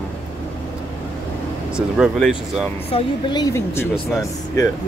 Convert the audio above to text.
It says in Revelations. So you believe in Jesus? 2 verse 9. Yeah.